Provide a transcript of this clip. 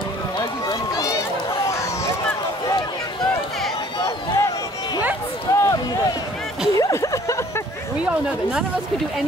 What? We all know that none of us could do any.